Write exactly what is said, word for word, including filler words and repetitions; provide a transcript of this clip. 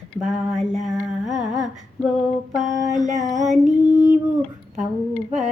బాల గోపాల నీవు పౌవ.